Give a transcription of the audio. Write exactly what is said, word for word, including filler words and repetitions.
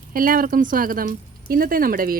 എല്ലാവർക്കും സ്വാഗതം. ഇന്നത്തെ നമ്മുടെ.